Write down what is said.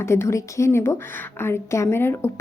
হাতে ধরে খেয়ে নেব। আর ক্যামেরার।